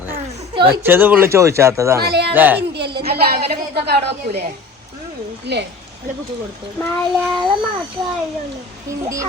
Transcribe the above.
വെച്ചത് പുള്ളി ചോദിച്ചാത്തതാണ് അല്ലേ? ഹിന്ദിയല്ലേ? അല്ല, അങ്ങനെ ബുക്കൊക്കെ അവിടെ വെക്കൂലേ? ഇല്ലേ? ബുക്ക് കൊടുത്തു. മലയാളം മാത്രമേ. ഹിന്ദി.